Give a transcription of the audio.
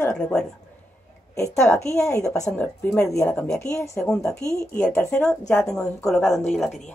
Lo recuerdo. Estaba aquí, he ido pasando el primer día la cambié aquí, el segundo aquí y el tercero ya tengo colocado donde yo la quería.